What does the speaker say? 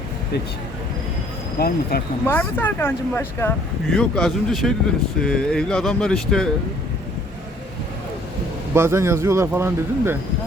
Peki. Var mı Tarkan? Var mı Tarkan'cığım başka? Yok, az önce şey dediniz, evli adamlar işte bazen yazıyorlar falan dedin de.